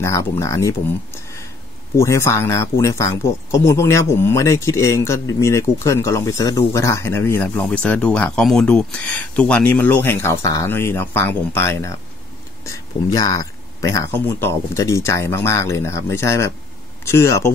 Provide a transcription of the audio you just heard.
นะครับผมนะอันนี้ผม พูดให้ฟังนะพูดให้ฟังพวกข้อมูลพวกนี้ผมไม่ได้คิดเองก็มีใน Google ก็ลองไป search ดูก็ได้นะพี่นะลองไป search ดูหาข้อมูลดู ทุกวันนี้มันโลกแห่งข่าวสารนะพี่นะฟังผมไปนะครับ ผมอยากไปหาข้อมูลต่อผมจะดีใจมากๆเลยนะครับ ไม่ใช่แบบเชื่อเพราะ